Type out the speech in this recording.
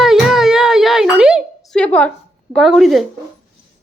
এই এই এই ননি, শুয়ে পড়, গড়াগড়ি দে।